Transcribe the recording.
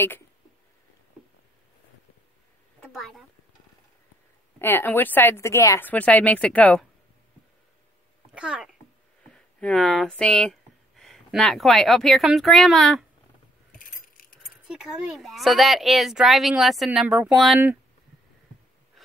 The bottom. And which side's the gas? Which side makes it go? Car. Oh, see? Not quite. Oh, here comes Grandma. She coming back. So that is driving lesson number 1.